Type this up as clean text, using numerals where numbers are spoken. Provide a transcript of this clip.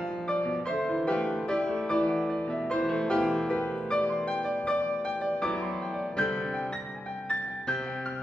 (no speech)